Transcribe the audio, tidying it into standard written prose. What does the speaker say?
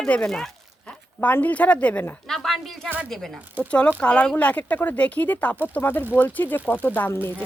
দেবে না, বান্ডিল ছাড়া দেবে না। না, বান্ডিল ছাড়া দেবে না। তো চলো কালারগুলো এক একটা করে দেখিয়ে দিই, তারপর তোমাদের বলছি যে কত দাম নিয়েছে।